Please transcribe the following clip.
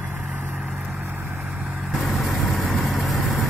(no speech)